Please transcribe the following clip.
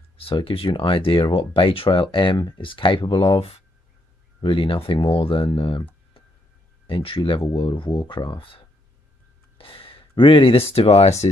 So it gives you an idea of what Baytrail M is capable of. Really nothing more than entry-level World of Warcraft. Really, this device